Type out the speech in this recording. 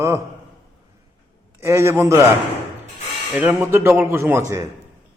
এই যে বন্ধুরা, এটার মধ্যে ডবল কুসুম আছে।